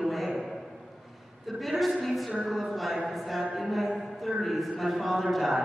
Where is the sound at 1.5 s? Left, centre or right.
Centre.